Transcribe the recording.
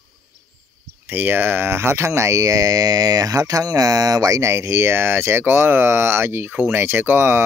Thì hết tháng này, hết tháng 7 này thì sẽ có ở khu này sẽ có.